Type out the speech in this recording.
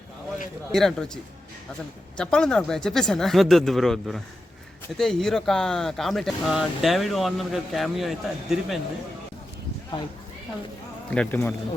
Hero అంటారు వచ్చి అసలు చెప్పాలని నాకు భయం, చెప్పేసానా? వద్దు వద్దు బ్రో, వద్దు బ్రో. అయితే హీరో కామెడీ. డేవిడ్ వార్నర్ గారి క్యామియో అయితే అదిరిపోయింది. గట్టి మాట్లాడు.